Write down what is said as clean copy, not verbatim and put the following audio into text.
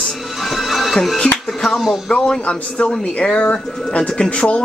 Can keep the combo going, I'm still in the air, and to control